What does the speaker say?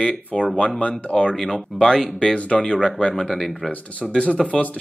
For 1 month, or buy based on your requirement and interest. So this is the first